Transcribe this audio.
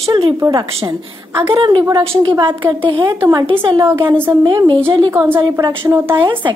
Reproduction. अगर हम reproduction की बात करते हैं तो मल्टीसेलुलर ऑर्गेनिज्म में मेजरली कौन सा रिप्रोडक्शन होता है?